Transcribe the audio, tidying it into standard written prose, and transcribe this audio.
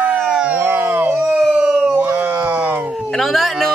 Wow. Wow. And on that note,